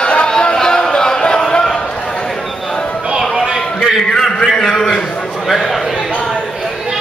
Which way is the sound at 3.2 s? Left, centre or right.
Centre.